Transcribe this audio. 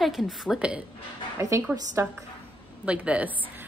I can flip it. I think we're stuck like this.